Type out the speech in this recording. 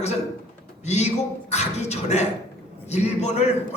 것은 미국 가기 전에 일본을.